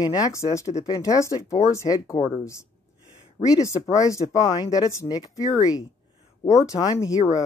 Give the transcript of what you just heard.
Gain access to the Fantastic Four's headquarters. Reed is surprised to find that it's Nick Fury, wartime hero.